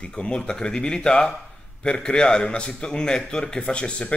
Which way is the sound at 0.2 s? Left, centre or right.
Centre.